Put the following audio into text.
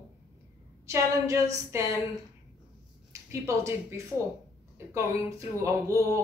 challenges than people did before, going through a war.